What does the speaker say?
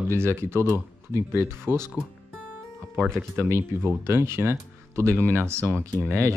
Deles aqui tudo em preto fosco. A porta aqui também pivotante, né? Toda a iluminação aqui em LED.